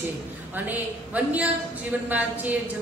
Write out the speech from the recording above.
અને વન્ય જીવનમાં જે.